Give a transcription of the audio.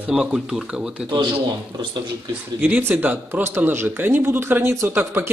Сама культурка. Вот это тоже он, просто в жидкой среде. Гериций, да, просто на жидкой. Они будут храниться вот так в пакете.